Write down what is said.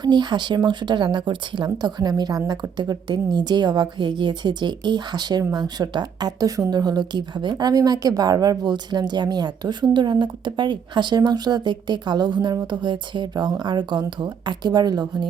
এই হাঁসের মাংসটা রান্না করছিলাম তখন আমি রান্না করতে করতে নিজেই অবাক হয়ে গিয়েছি যে এই হাঁসের মাংসটা এত সুন্দর হলো কিভাবে। আর আমি মাকে বারবার বলছিলাম যে আমি এত সুন্দর রান্না করতে পারি। হাঁসের মাংসটা দেখতে কালো ভুনার মতো হয়েছে, রং আর গন্ধ একেবারে লোভনীয়।